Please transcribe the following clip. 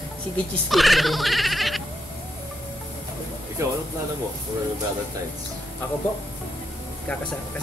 Sige, cheesecake na rin. Ikaw, anong plano mo for Valentine's? Ako po,